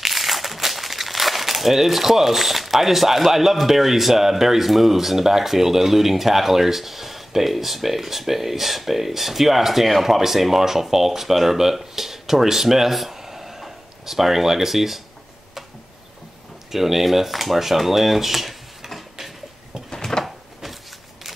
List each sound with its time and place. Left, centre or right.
0.0 s speech: centre
13.2 s a sound: centre
16.7 s speech: centre
20.0 s drawer open or close: centre